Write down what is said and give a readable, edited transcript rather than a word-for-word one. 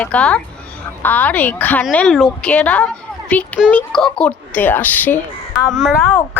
আর এখানে লোকেরা পিকনিক ও করতে আসে। আমরা।